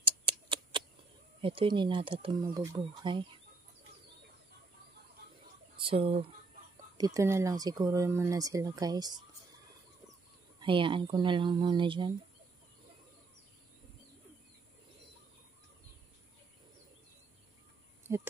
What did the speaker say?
Ito, hindi nata ito mabubuhay. So, dito na lang siguro muna sila guys. Hayaan ko na lang muna dyan. Ito.